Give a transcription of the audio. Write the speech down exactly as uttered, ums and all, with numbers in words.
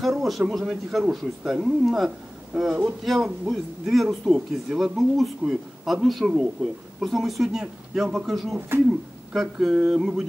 Хорошая, можно найти хорошую сталь. Ну, на, э, вот я вам две рустовки сделал, одну узкую, одну широкую. Просто мы сегодня, я вам покажу фильм, как э, мы будем.